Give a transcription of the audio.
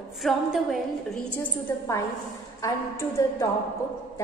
From the well reaches to the pipe and to the top.